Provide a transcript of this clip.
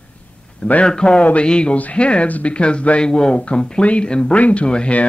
And they are called the eagle's heads because they will complete and bring to a head.